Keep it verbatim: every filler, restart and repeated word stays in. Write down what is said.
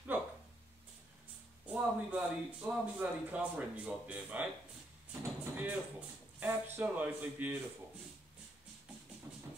Look, lovely bloody, lovely bloody covering you got there, mate. Beautiful. Absolutely beautiful.